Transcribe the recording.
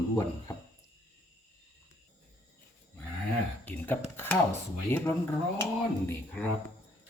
อ้วนๆ ครับ มากิ๋นกับข้าวสวยร้อนๆ นี่ครับ